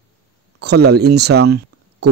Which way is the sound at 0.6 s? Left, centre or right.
Right.